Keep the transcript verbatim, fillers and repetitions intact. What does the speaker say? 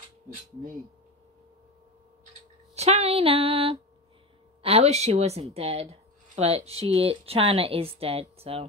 It's me. China! I wish she wasn't dead, but she, China is dead, so.